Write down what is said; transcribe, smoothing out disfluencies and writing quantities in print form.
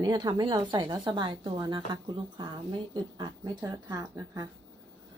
เนี่ยทำให้เราใส่แล้วสบายตัวนะคะ คุณลูกค้าไม่อึดอัดไม่เทอะทะนะคะ